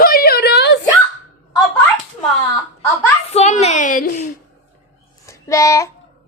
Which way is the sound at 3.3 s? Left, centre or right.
Left.